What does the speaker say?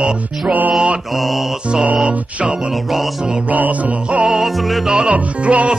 Shra da sa shabala rasala rasala hasla da da.